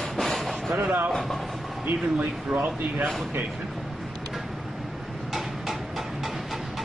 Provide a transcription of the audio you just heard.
Spread it out evenly throughout the application.